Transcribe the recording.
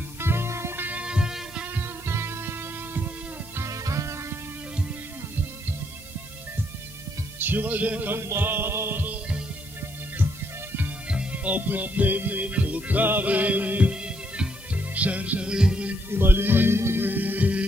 Человек обманут опытным, лукавым, жертвы и молитвы.